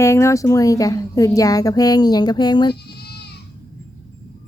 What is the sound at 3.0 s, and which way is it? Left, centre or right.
Goat, left.